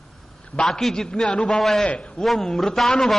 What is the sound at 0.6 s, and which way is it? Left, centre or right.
Speech, centre.